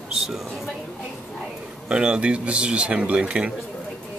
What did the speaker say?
So, I know this is just him blinking.